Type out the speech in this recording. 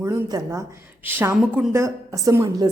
म्हणून त्याला श्यामकुंड असं म्हणलं.